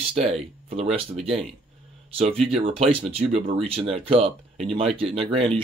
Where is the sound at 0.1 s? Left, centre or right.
Right.